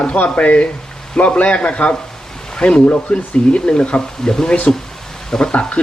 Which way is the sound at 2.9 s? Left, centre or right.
Left.